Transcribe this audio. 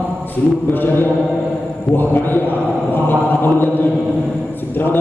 Suluk Basyariah, buah karya Muhammad Amalul Yakin, sutradara.